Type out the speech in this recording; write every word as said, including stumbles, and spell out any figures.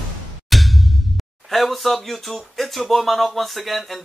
Hey, what's up YouTube? It's your boy Manok once again, and